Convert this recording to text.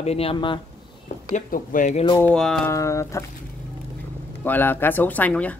Bên em tiếp tục về cái lô thắt gọi là cá sấu xanh không nhá.